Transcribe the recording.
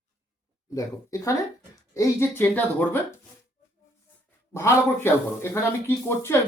দেখো এখানে এই যে চেনটা ধরবে, ভালো করে খেয়াল করো এখানে আমি কি করছি আমি।